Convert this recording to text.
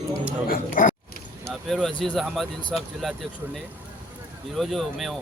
నా పేరు అజీజ్ అహ్మద్, ఇన్సాఫ్ జిల్లా అధ్యక్షుడిని. ఈరోజు మేము